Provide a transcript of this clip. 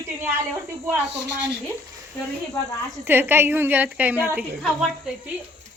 तिने आल्यावरती गोळा करून आणली. तर हे बघा अशी. ते काय घेऊन गेलात काय माहिती. त्याला ती खाऊ वाटतंय ती.